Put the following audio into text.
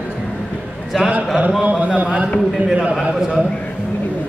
जात धर्मभन्दा माथि उठ्ने बेला भएको छ।